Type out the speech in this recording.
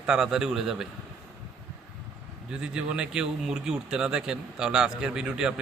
তাড়াতাড়ি উড়ে যাবে। যদি জীবনে কেউ মুরগি উঠতে না দেখেন, তাহলে আজকের ভিডিওটি আপনি।